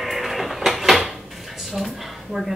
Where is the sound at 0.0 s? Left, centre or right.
Centre.